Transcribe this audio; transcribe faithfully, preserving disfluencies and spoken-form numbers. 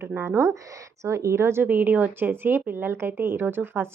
అనుకుంటున్నాను. సో ఈరోజు వీడియో వచ్చేసి పిల్లలకైతే ఈరోజు ఫస్ట్.